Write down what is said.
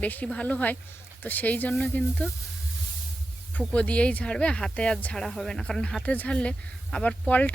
বেশি ভালো হয়। তো সেই জন্য কিন্তু ফুকো দিয়েই ঝাড়বে, হাতে আর ঝাড়া হবে না, কারণ হাতে ঝাড়লে আবার পলটা।